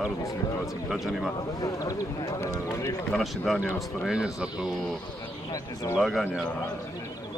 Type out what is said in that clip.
Narodu, svim hrvatskim građanima. Današnji dan je ostvarenje zapravo zalaganja.